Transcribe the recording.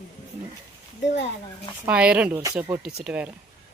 ഇത് വേണം. പയറുണ്ട് കുറച്ച് പൊട്ടിച്ചിട്ട് വരാം.